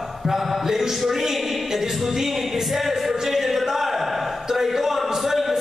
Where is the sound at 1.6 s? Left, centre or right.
Centre.